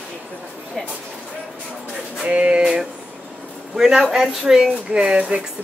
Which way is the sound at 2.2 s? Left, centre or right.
Right.